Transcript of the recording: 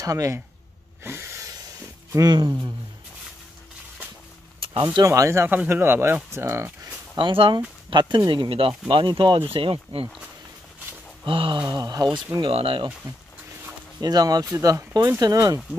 참외. 아무쪼록 많이 생각하면서 흘러가봐요. 자, 항상 같은 얘기입니다. 많이 도와주세요. 아, 하고 싶은 게 많아요. 예상합시다. 포인트는.